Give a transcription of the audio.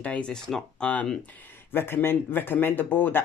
Days, it's not recommendable. That.